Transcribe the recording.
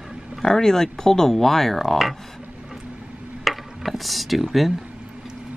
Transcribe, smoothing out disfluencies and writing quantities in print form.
I already like pulled a wire off. That's stupid.